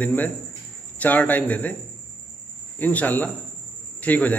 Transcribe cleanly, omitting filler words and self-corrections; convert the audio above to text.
दिन में 4 टाइम दे दें, इंशाअल्लाह ठीक हो जाए।